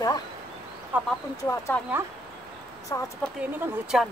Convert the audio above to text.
Ya, apapun cuacanya, saat seperti ini kan hujan.